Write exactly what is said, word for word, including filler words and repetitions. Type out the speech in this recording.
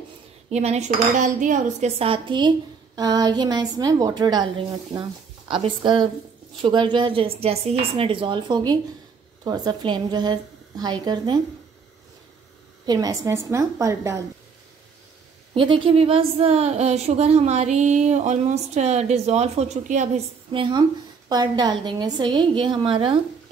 ये मैंने शुगर डाल दी और उसके साथ ही आ, ये मैं इसमें वाटर डाल रही हूँ इतना। अब इसका शुगर जो है जैसे ही इसमें डिज़ोल्व होगी, थोड़ा सा फ्लेम जो है हाई कर दें, फिर मैं इसमें इसमें पल्प डाल दूँ। ये देखिए व्यूअर्स, शुगर हमारी ऑलमोस्ट डिज़ोल्व हो चुकी है। अब इसमें हम पल्प डाल देंगे। सही है, ये हमारा।